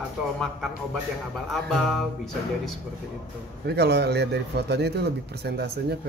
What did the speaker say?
Atau makan obat yang abal-abal, bisa jadi seperti itu. Tapi kalau lihat dari fotonya itu lebih persentasenya ke